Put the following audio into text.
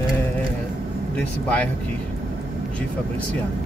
Desse bairro aqui de Fabriciano.